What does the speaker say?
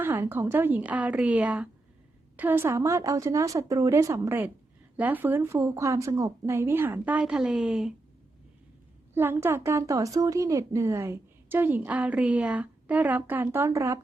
หาญของเจ้าหญิงอาเรีย เธอสามารถเอาชนะศัตรูได้สำเร็จ และฟื้นฟูความสงบในวิหารใต้ทะเล หลังจากการต่อสู้ที่เหน็ดเหนื่อย เจ้าหญิงอาเรียได้รับการต้อนรับ